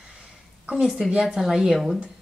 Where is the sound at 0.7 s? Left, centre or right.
Centre.